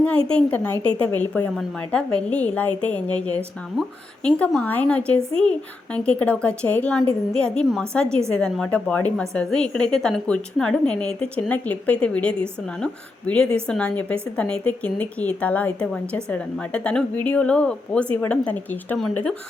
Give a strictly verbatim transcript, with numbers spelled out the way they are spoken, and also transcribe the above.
అయితే ఇంకా నైట్ అయితే వెళ్ళిపోయామన్నమాట. వెళ్ళి ఇలా అయితే ఎంజాయ్ చేసినాము. ఇంకా మా ఆయన వచ్చేసి ఇంక ఇక్కడ ఒక చైర్ లాంటిది ఉంది, అది మసాజ్ చేసేదనమాట, బాడీ మసాజ్. ఇక్కడైతే తను కూర్చున్నాడు, నేనైతే చిన్న క్లిప్ అయితే వీడియో తీస్తున్నాను. వీడియో తీస్తున్నా అని చెప్పేసి తనైతే కిందికి తల అయితే వంచేసాడు అనమాట. తను వీడియోలో పోజ్ ఇవ్వడం తనకి ఇష్టం ఉండదు.